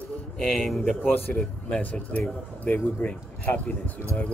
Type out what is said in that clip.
And the positive message they will bring, happiness. You know.